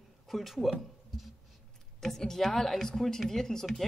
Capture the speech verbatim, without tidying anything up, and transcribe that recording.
Kultur. Das Ideal eines kultivierten Subjekts.